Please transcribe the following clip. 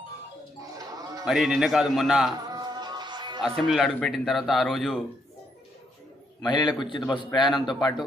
మరి నిన్న కాదు మొన్న అసెంబ్లీలో అడుగుపెట్టిన తర్వాత ఆ రోజు మహిళలకు ఉచిత బస్సు ప్రయాణంతో పాటు.